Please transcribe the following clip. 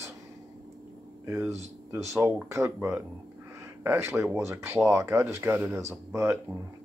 Is this old Coke button. Actually, it was a clock. I just got it as a button.